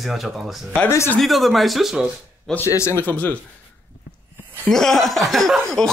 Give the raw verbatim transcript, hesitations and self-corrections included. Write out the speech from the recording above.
Had je wat anders. Hij wist dus niet dat het mijn zus was. Wat is je eerste indruk van mijn zus?